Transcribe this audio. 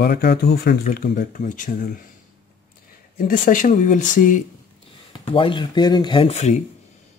Barakatuhu friends, welcome back to my channel. In this session we will see while repairing hand-free.